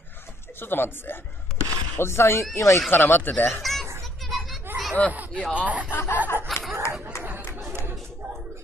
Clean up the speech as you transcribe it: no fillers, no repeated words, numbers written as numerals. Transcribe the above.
ちょっと待ってて。おじさん今行くから待ってて。うん、いいよ。